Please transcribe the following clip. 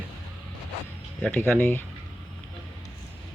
या ठिकाणी.